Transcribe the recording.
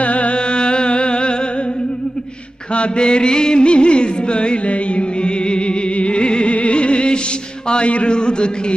Kaderimiz böyleymiş, ayrıldık.